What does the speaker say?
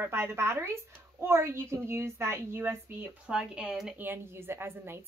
By the batteries, or you can use that USB plug-in and use it as a night.